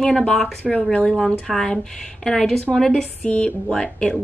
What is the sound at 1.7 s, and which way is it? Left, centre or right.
A woman's voice, centre.